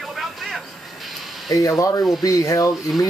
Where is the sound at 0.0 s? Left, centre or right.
Centre.